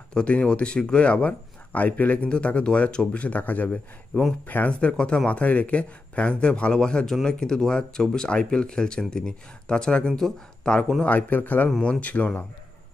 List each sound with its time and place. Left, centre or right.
0.1 s speech: centre
11.1 s speech: left